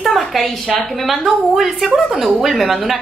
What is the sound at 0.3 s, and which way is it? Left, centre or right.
A woman's voice, centre.